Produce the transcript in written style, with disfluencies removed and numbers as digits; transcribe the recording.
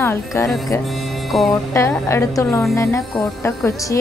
ആൾക്കാരൊക്കെ കോട്ട അടുത്തുള്ളതുകൊണ്ട് തന്നെ കോട്ട കൊച്ചി.